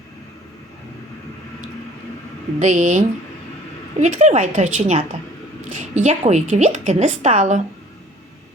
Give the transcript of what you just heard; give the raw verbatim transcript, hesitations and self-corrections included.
День. Відкривайте оченята. Якої квітки не стало?